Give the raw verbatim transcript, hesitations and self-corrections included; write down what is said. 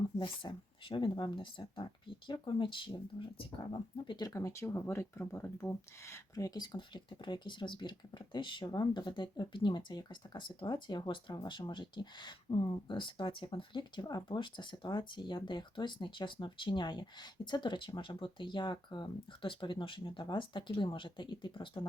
Несе? Що він вам несе? Так, п'ятірку мечів, дуже цікаво. Ну, п'ятірка мечів говорить про боротьбу, про якісь конфлікти, про якісь розбірки, про те, що вам доведе, підніметься якась така ситуація гостра у вашому житті, ситуація конфліктів, або ж це ситуація, де хтось нечесно вчиняє. І це, до речі, може бути як хтось по відношенню до вас, так і ви можете йти просто на